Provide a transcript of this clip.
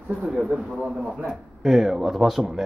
設備は全部整ってますね。ええ、あと場所もね。